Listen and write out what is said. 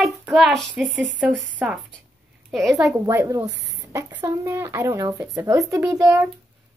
My gosh, this is so soft. There is like white little specks on that. I don't know if it's supposed to be there.